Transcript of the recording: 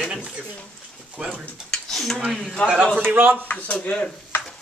Cut that up for me, Ron? It's so good.